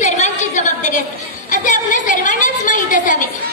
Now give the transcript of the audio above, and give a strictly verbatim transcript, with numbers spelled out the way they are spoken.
सर्वांची जबाबदारी असते, असे आपल्या सर्वांनाच माहीत असावे.